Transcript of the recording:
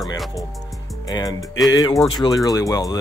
Manifold, and it works really, really well.